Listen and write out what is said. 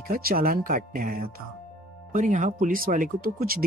का चालान काटने आया था, पर यहाँ पुलिस वाले को तो कुछ।